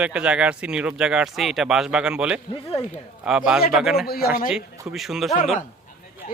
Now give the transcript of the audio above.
একটা জায়গা আসছি, নীরব জায়গা আসছি, এটা বাঁশবাগান বলে। বাঁশবাগানে আসছি, খুবই সুন্দর সুন্দর।